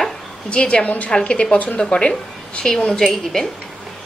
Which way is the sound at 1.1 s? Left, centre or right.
Left.